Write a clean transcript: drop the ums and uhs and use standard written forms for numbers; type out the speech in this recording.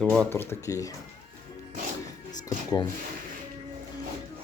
Культиватор такий з катком.